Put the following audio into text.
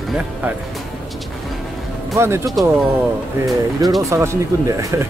ね。はい。まあね、ちょっと、いろいろ探しに行くんで。